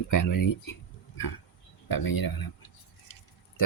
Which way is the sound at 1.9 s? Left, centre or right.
Left.